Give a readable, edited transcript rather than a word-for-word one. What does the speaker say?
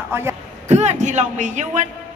คืออันที่เรามีอยู่